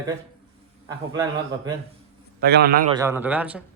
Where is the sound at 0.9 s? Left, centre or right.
Centre.